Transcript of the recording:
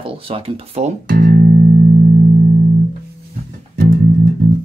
So I can perform.